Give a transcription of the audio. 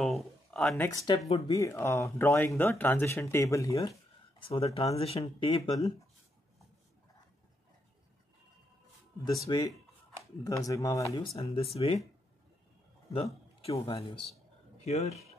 Our next step would be drawing the transition table here. So the transition table, this way the sigma values and this way the Q values. Here.